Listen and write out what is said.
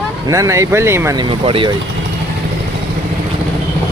ના ના, એ ભલે એમાં ને એમાં પડી હોય.